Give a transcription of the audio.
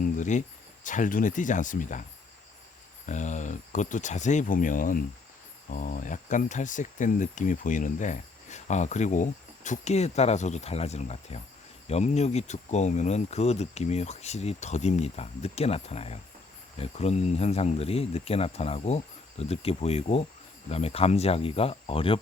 들이 잘 눈에 띄지 않습니다. 그것도 자세히 보면 약간 탈색된 느낌이 보이는데, 그리고 두께에 따라서도 달라지는 것 같아요. 엽육이 두꺼우면은 그 느낌이 확실히 더딥니다. 늦게 나타나요. 그런 현상들이 늦게 나타나고 또 늦게 보이고, 그 다음에 감지하기가 어렵.